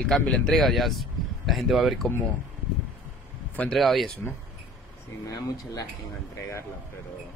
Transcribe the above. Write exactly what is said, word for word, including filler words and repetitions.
El cambio, la entrega, ya la gente va a ver cómo fue entregado y eso, ¿no? Sí, me da mucha lástima entregarla, pero...